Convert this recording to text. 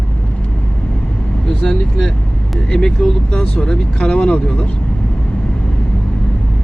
Özellikle emekli olduktan sonra bir karavan alıyorlar.